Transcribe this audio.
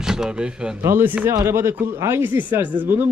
Beyefendi. Alın size arabada hangisi istersiniz? Bunu.